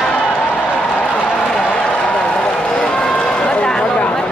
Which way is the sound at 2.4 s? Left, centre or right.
Left.